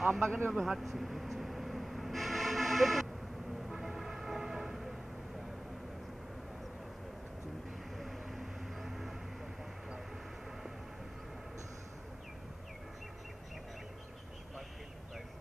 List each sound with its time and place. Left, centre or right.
0.0 s speech: centre
0.5 s vehicle: centre
3.6 s train: centre
8.0 s vehicle: centre